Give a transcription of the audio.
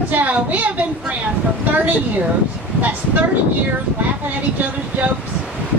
So we have been friends for 30 years. That's 30 years laughing at each other's jokes.